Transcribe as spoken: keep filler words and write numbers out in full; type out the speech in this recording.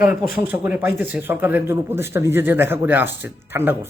প্রশংসা করে পাইতেছে, সরকারের একজন উপদেষ্টা নিজে যে দেখা করে আসছে, ঠান্ডা করছে।